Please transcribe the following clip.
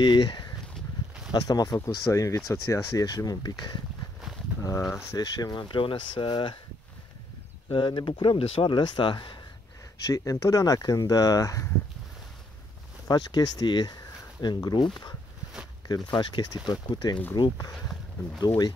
Asta m-a făcut să invit soția să ieșim un pic, să ieșim împreună, să ne bucurăm de soarele ăsta. Și întotdeauna când faci chestii în grup, când faci chestii plăcute în grup, în doi,